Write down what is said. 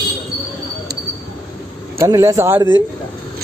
கண்ணு லேசா ஆடுது.